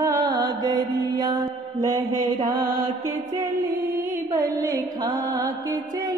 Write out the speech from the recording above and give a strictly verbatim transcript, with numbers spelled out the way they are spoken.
गरिया लहरा के चली बल खा के चली।